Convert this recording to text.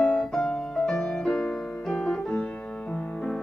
(no speech)